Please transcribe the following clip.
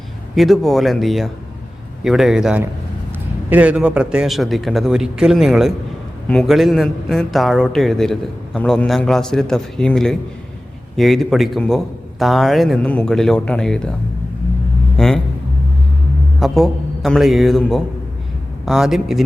ഇതുപോലെ എന്ത് ചെയ്യുക, ഇവിടെ എഴുതാൻ. ഇത് എഴുതുമ്പോൾ പ്രത്യേകം ശ്രദ്ധിക്കേണ്ടത്, ഒരിക്കലും നിങ്ങൾ മുകളിൽ നിന്ന് താഴോട്ട് എഴുതരുത്. നമ്മൾ ഒന്നാം ക്ലാസ്സിൽ തഫ്ഹീമിൽ എഴുതി പഠിക്കുമ്പോൾ താഴെ നിന്ന് മുകളിലോട്ടാണ് എഴുതുക. അപ്പോൾ നമ്മൾ എഴുതുമ്പോൾ ആദ്യം ഇതിന്റെ